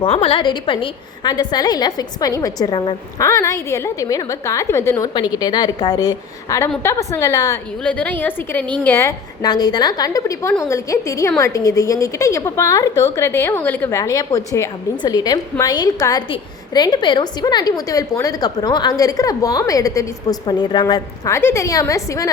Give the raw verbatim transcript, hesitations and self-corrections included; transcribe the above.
பாம்பெல்லாம் ready பண்ணி அந்த சிலையில fix பண்ணி வச்சிடுறாங்க. ஆனால் இது எல்லாத்தையுமே நம்ம கார்த்தி வந்து நோட் பண்ணிக்கிட்டே தான் இருக்காரு. அட முட்டா பசங்களா, இவ்வளோ தூரம் யோசிக்கிற நீங்கள், நாங்கள் இதெல்லாம் கண்டுபிடிப்போம்னு உங்களுக்கே தெரிய மாட்டேங்குது, எங்ககிட்ட எப்போ பாரு தோக்குறதே உங்களுக்கு வேலையாக போச்சே அப்படின்னு சொல்லிட்டு மயில் கார்த்தி ரெண்டு பேரும் சிவனாண்டி முத்துவேல் போனதுக்கப்புறம் அங்கே இருக்கிற பாம்பை எடுத்து டிஸ்போஸ் பண்ணிடுறாங்க. அது தெரியாமல் சிவன்.